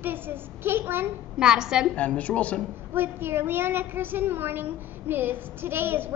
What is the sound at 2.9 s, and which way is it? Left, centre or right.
A woman's voice, right.